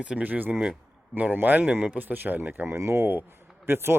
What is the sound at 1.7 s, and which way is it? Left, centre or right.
Speech, right.